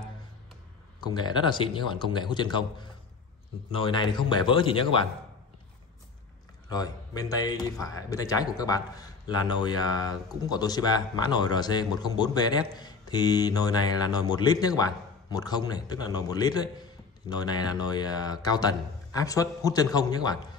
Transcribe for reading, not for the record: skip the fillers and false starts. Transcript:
Công nghệ rất là xịn nhé các bạn, công nghệ hút chân không. Nồi này thì không bể vỡ gì nhé các bạn. Rồi, bên tay phải, bên tay trái của các bạn là nồi cũng của Toshiba, mã nồi RC104VS. Thì nồi này là nồi 1 lít nhé các bạn, 10 này, tức là nồi 1 lít đấy. Nồi này là nồi cao tần, áp suất hút chân không nhé các bạn.